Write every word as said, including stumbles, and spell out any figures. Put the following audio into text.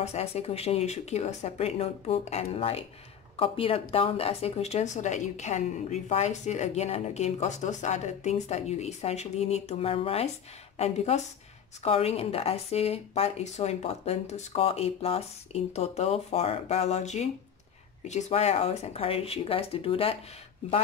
Essay question, you should keep a separate notebook and like copy up down the essay question so that you can revise it again and again, because those are the things that you essentially need to memorize. And because scoring in the essay part is so important to score A plus in total for biology, which is why I always encourage you guys to do that. But